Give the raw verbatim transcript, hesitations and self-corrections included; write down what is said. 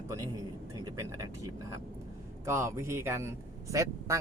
ตัวนี้ถึงถึงจะเป็น Adaptive นะครับ ก็วิธีการเซตตั้ง